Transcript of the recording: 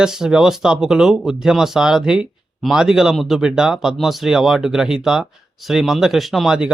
Yes వ్యవస్థాపకులు, ఉద్యమ సారథి, మాదిగల ముద్దుబిడ్డ, పద్మశ్రీ అవార్డు గ్రహీత శ్రీ మంద కృష్ణ మాదిగ.